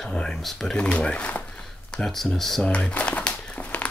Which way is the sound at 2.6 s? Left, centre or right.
Centre.